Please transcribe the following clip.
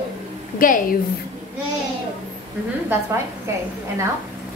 Gave. Gave. That's right. Gave. And now?